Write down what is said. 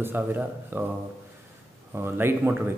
1000 light motor vehicle.